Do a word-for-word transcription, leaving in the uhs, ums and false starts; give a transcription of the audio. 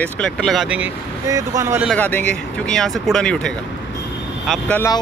Waste collector लगा देंगे, ये दुकान वाले लगा देंगे, क्योंकि यहाँ से कूड़ा नहीं उठेगा। आप कल आओ।